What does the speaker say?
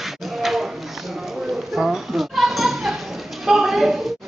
Huh?